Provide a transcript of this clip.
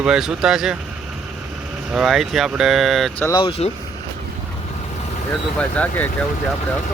ભાઈ સુતા છે. હવે અહીંથી આપણે ચલાવશું. હેતુભાઈ જાગે ત્યાં સુધી આપણે.